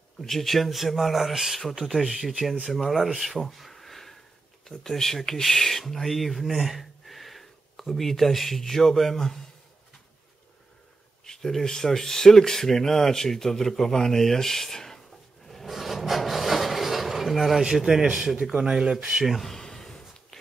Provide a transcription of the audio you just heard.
Dziecięce malarstwo, to też dziecięce malarstwo. To też jakiś naiwny kobieta z dziobem. 400 silk screen, a czyli to drukowane jest. Na razie ten jeszcze tylko najlepszy.